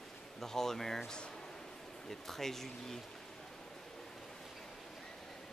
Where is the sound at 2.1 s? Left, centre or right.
Centre.